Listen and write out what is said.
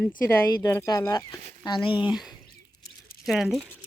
మంచి రాయి దొరకాల అని చూడండి.